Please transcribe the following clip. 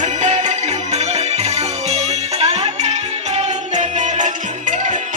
Terus nyambut gawe, pantang mundur terus nyambut.